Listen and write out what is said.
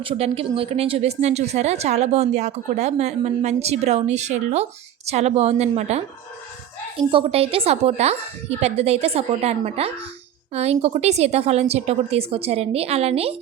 చూడడానికి ఇక్కడ నేను చూపిస్తున్నాను చూసారా, చాలా బాగుంది. ఆకు కూడా మంచి బ్రౌనిష్ షేడ్లో చాలా బాగుందన్నమాట. ఇంకొకటి అయితే సపోటా, ఈ పెద్దదైతే సపోటా అనమాట. ఇంకొకటి సీతాఫలం చెట్టు ఒకటి తీసుకొచ్చారండి. అలానే.